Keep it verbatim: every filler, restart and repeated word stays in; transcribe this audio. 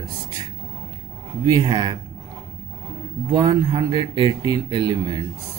We have one hundred eighteen elements.